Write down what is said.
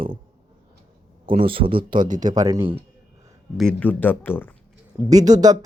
কোনো সদুত্তর দিতে পারেনি বিদ্যুৎ দপ্তর। বিদ্যুৎ দপ্তর।